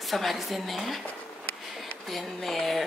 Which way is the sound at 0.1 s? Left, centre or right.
Centre.